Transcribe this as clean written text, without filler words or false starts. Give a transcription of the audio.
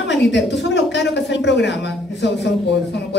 Tú sabes lo caro que es el programa. Eso no puede.